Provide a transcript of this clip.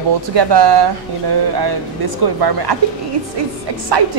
Together, you know, the school environment. I think it's exciting.